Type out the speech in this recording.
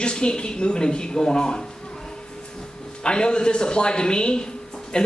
Just can't keep moving and keep going on. I know that this applied to me, and